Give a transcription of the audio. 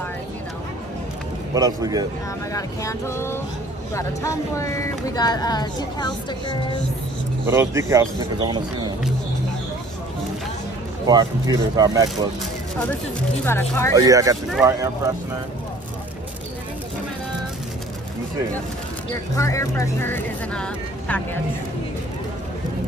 You know. What else we get? I got a candle. We got a tumbler. We got decal stickers. For those decal stickers, I want to see them. For our computers, our MacBooks. Oh, this is, you got a car Oh yeah, I got the car air freshener. I think you might have. Let me see. Yep. Your car air freshener is in a package.